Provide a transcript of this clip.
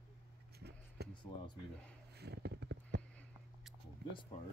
This allows me to hold this part.